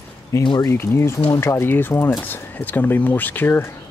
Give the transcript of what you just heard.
Anywhere you can use one, try to use one. It's going to be more secure.